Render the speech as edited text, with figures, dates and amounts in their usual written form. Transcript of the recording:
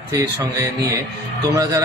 সঙ্গে নিয়ে তোমরা যারা।